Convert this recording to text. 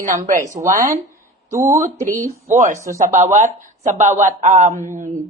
Numbers 1, 2, 3, 4. So sa bawat